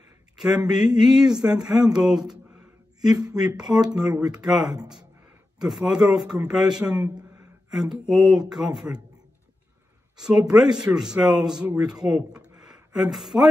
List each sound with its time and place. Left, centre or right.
0.4 s speech: centre
3.0 s speech: centre
3.3 s a man's voice: centre
10.1 s speech: centre